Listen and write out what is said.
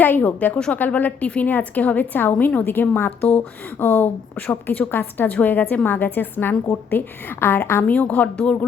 যাই হোক, দেখো সকালবেলার টিফিনে আজকে হবে চাউমিন। ওদিকে মা তো সব কিছু কাজ টাজ হয়ে গেছে, মা গেছে স্নান করতে, আর আমিও ঘর দুয়ারগুলো।